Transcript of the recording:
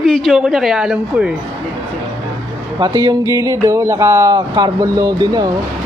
Video ko niya kaya alam ko eh. Pati yung gilid oh, naka carbon loaded na oh.